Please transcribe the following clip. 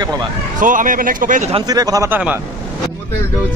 ପଡ଼ବା। ସୋ ଆମେ ଏବେ ନେକ୍ସଟ ଷ୍ଟପେଜ ଝାନ୍ସୀରେ କଥାବାର୍ତ୍ତା ହେମା।